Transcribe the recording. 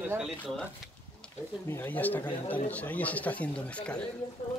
Mira, ahí ya está calentándose, ahí ya se está haciendo mezcal.